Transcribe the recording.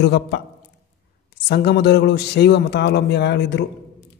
ಇರುಗಪ್ಪ. ಸಂಗಮ ದೊರೆಗಳು ಶೈವ ಮತಾವಲಂಬಿಗಳಾಗಿದ್ದರು.